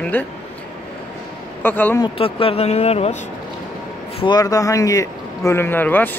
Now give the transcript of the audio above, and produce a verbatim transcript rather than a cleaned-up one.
Şimdi. Bakalım mutfaklarda neler var. Fuarda hangi bölümler var?